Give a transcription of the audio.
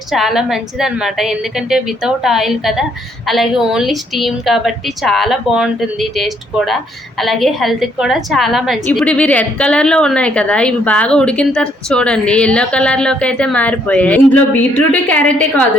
చాలా మంచిది అనమాట. ఎందుకంటే వితౌట్ ఆయిల్ కదా, అలాగే ఓన్లీ స్టీమ్ కాబట్టి చాలా బాగుంటుంది టేస్ట్ కూడా, అలాగే హెల్త్కి కూడా చాలా మంచిది. ఇప్పుడు ఇవి రెడ్ కలర్లో ఉన్నాయి కదా, ఇవి బాగా ఉడికిన తర్వాత చూడండి ఎల్లో కలర్లోకి అయితే మారిపోయాయి. ఇందులో బీట్రూట్ క్యారెటే కాదు,